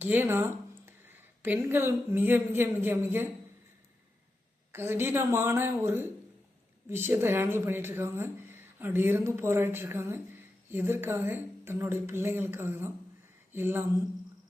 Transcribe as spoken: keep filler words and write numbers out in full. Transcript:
ஏன்னா பெண்கள் மிக மிக மிக மிக கடினமான ஒரு விஷயத்தை ஹேண்டில் பண்ணிகிட்ருக்காங்க. அப்படி இருந்து போராடிட்டுருக்காங்க. எதற்காக? தன்னுடைய பிள்ளைங்களுக்காக தான் எல்லாமும்.